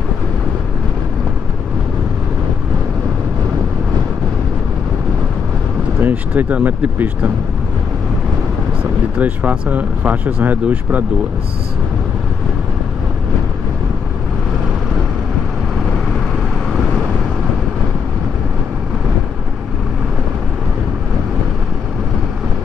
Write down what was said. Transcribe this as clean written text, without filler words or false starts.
Tem estreitamento de pista. De três faixas reduz para duas.